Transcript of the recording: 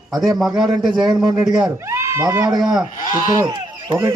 అదే మగాడంటే జగన్మోహన్ రెడ్డి గారు. మగాడుగా ఇద్దరు ఒకటి.